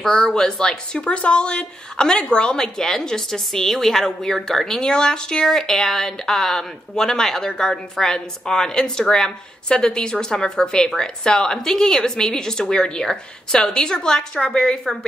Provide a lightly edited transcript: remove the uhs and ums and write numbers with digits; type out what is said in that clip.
Was like super solid. I'm gonna grow them again just to see. We had a weird gardening year last year, and one of my other garden friends on Instagram said that these were some of her favorites. So I'm thinking it was maybe just a weird year. So these are black strawberry from